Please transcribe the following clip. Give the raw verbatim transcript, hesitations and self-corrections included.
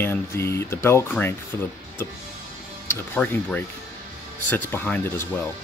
And the, the bell crank for the, the, the parking brake sits behind it as well.